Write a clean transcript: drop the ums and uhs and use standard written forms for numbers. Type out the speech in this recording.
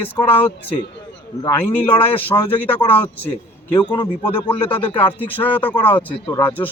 Case করা হচ্ছে, আইনি লড়াইয়ের সহযোগিতা করা হচ্ছে, কেউ কোনো বিপদে পড়লে তাদেরকে আর্থিক সহায়তা করা হচ্ছে। তো রাজ্য।